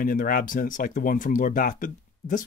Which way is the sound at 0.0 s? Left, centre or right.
Left.